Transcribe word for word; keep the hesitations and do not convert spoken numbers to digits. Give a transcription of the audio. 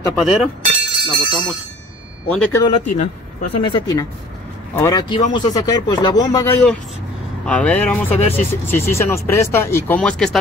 Tapadera, la botamos. ¿Dónde quedó la tina? Pásame esa tina. Ahora aquí vamos a sacar pues la bomba, gallos. A ver, vamos a ver si si, si, si se nos presta y cómo es que está.